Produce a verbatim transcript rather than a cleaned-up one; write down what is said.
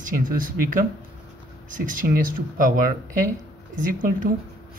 So this will become sixteen raised to power a is equal to.